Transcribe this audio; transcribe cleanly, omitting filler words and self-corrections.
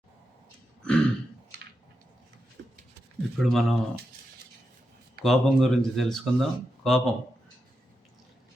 ఇప్పుడు మనం కోపం గురించి తెలుసుకుందాం. కోపం.